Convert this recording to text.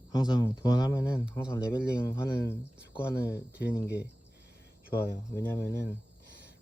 항상 교환하면은 항상 leveling 하는 습관을 들이는 게 좋아요. 왜냐면은